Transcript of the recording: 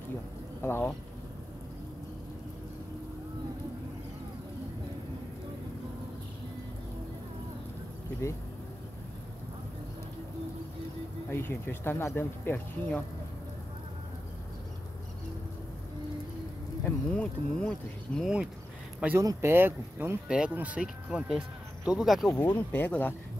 Aqui, ó. Olha lá, ó. Quer ver? Aí, gente, já está nadando aqui pertinho, ó. É muito, muito, gente, muito. Mas eu não pego, não sei o que acontece. Todo lugar que eu vou, eu não pego lá.